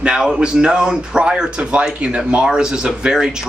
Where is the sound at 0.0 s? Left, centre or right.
Centre.